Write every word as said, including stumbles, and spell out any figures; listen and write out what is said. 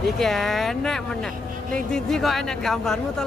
Iki enek meneh. Ning ndi kok enek gambarmu to?